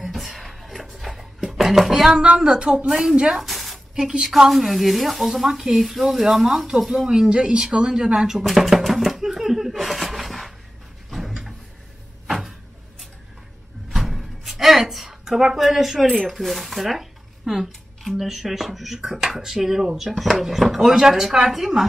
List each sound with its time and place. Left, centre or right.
0.0 s a sound: centre
2.3 s speech: centre
2.9 s speech: centre
3.3 s a sound: centre
3.9 s a woman's voice: centre
4.3 s speech: centre
7.1 s speech: right
7.7 s chopping: centre
11.1 s a sound: centre
13.8 s door: centre
15.0 s speech: centre